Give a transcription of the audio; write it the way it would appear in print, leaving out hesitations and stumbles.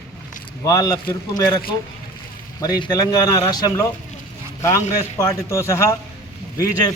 వాళ్ళ పిలుపు మేరకు మరి తెలంగాణ రాష్ట్రంలో కాంగ్రెస్ పార్టీతో సహా బీజేపీ.